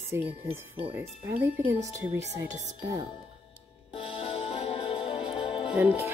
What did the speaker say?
In his voice, Bradley begins to recite a spell. Then.